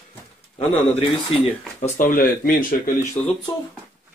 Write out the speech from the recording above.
Она на древесине оставляет меньшее количество зубцов.